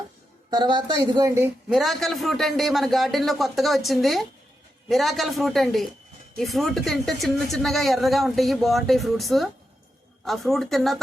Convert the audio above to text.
తర్వాత ఇదిగోండి miracle fruit అండి, మన గార్డెన్లో కొత్తగా వచ్చింది మిరాకల్ ఫ్రూట్ అండి. ఈ ఫ్రూట్ తింటే చిన్న చిన్నగా ఎర్రగా ఉంటాయి, బాగుంటాయి ఫ్రూట్స్. ఆ ఫ్రూట్ తిన్న.